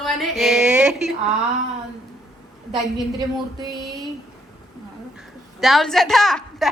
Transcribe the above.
ആ ധന്വന്തരമൂർത്തി. രാഹുൽ ചേട്ടാ.